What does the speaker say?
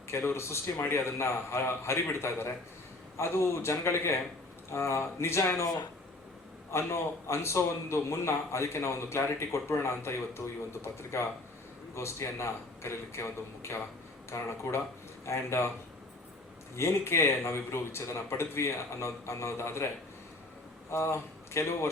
ಕೆಲವರು ಸೃಷ್ಟಿ ಮಾಡಿ ಅದನ್ನು ಹರಿಬಿಡ್ತಾ ಇದ್ದಾರೆ. ಅದು ಜನಗಳಿಗೆ ನಿಜ ಏನೋ ಅನ್ನೋ ಅನ್ಸೋ ಒಂದು ಮುನ್ನ ಅದಕ್ಕೆ ನಾವು ಒಂದು ಕ್ಲಾರಿಟಿ ಕೊಟ್ಬಿಡೋಣ ಅಂತ ಇವತ್ತು ಈ ಒಂದು ಪತ್ರಿಕಾಗೋಷ್ಠಿಯನ್ನು ಕರೀಲಿಕ್ಕೆ ಒಂದು ಮುಖ್ಯ ಕಾರಣ ಕೂಡ. ಆ್ಯಂಡ್ ಏನಕ್ಕೆ ನಾವಿಬ್ಬರು ವಿಚ್ಛೇದನ ಪಡೆದ್ವಿ ಅನ್ನೋದಾದರೆ, ಕೆಲವು ವರ್ಷ.